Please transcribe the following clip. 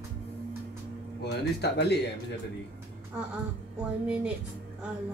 Oh, nanti start balik eh macam tadi. 1 minute. Alah.